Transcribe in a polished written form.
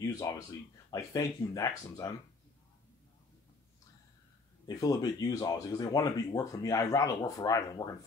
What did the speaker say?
Used, obviously. Like, thank you, next, I'm saying. They feel a bit used, obviously, because they want to be work for me. I'd rather work for Riot than working.